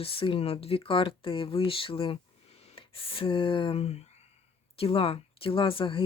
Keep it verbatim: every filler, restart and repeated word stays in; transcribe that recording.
Сильно дві карти вийшли з ем, тіла, тіла загиблих.